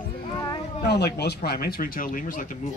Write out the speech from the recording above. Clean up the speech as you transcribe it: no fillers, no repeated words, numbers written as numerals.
Now, unlike most primates, ring-tailed lemurs like to move